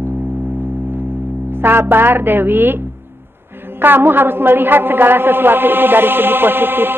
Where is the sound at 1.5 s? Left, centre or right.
Right.